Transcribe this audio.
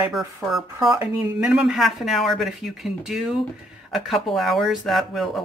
For minimum half an hour, but if you can do a couple hours, that will